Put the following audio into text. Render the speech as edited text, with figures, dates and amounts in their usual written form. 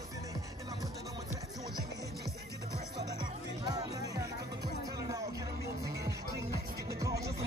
And I put that on my tattoo and Jimi Hendrix. Get the press out the outfit, all in it. Cause the press tell it all, get a meal ticket. Kleenex, get the call, just.